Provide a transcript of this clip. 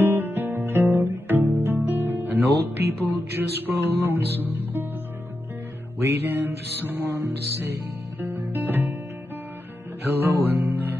And old people just grow lonesome, waiting for someone to say hello in their